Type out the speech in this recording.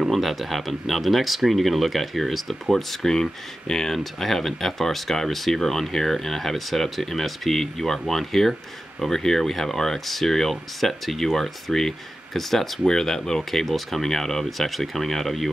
Don't want that to happen. Now the next screen you're going to look at here is the port screen, and I have an FrSky receiver on here, and I have it set up to MSP UART1 here. Over here we have RX serial set to UART3 because that's where that little cable is coming out of. It's actually coming out of